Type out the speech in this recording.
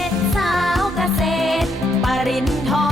สาวเกษตร ปรินท